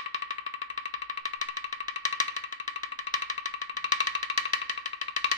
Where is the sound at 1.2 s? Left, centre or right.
Left.